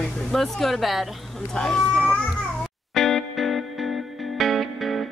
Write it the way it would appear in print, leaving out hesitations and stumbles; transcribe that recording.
Let's go to bed. I'm tired.